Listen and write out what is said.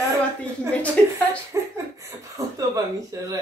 A ty ich nie czytasz. Podoba mi się, że